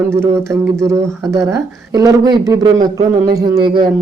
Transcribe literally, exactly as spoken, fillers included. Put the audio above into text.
ತಂದಿರು ತಂಗಿದಿರು ಅದಾರ. ಎಲ್ಲರಿಗೂ ಇಬ್ಬಿಬ್ರೆ ಮಕ್ಕಳು. ನನಗೆ ಹಂಗೆ ಈಗ.